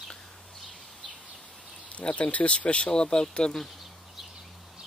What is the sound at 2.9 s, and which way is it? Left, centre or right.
Speech, left.